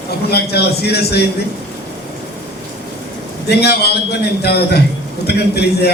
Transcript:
అప్పుడు నాకు చాలా సీరియస్ అయింది. నిజంగా వాళ్ళకి కూడా నేను చాలా కృతజ్ఞత తెలియజేయాలి.